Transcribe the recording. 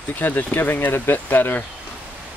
Because it's giving it a bit better.